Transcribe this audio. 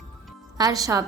আর সব।